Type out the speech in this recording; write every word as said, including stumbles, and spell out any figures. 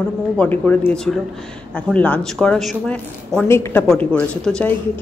মোমো পটি করে দিয়েছিল। এখন লাঞ্চ করার সময় অনেকটা পটি করেছে, তো যাই।